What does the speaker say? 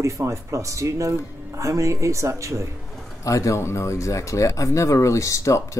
45 plus. Do you know how many it is actually? I don't know exactly. I've never really stopped.